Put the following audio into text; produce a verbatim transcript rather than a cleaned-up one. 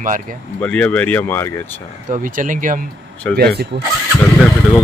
मार्ग है। बलिया बैरिया मार्ग है। अच्छा, तो अभी चलेंगे हम चलते हैं चलते हैं फिर देखो।